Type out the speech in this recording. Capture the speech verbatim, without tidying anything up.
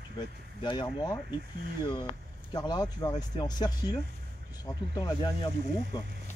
Tu vas être derrière moi. Et puis euh, Carla, tu vas rester en serre-fil. Tu seras tout le temps la dernière du groupe.